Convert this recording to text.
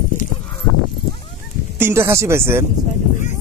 তিনটা খাসি পাইছেন?